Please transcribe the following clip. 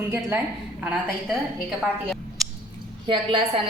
घेतलाय आणि आता इथं एका पातेल्यात ह्या ग्लासाने.